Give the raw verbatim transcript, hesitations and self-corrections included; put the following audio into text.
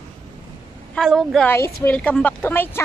Hello guys, welcome back to my channel.